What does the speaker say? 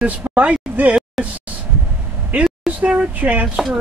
Despite this, is there a chance for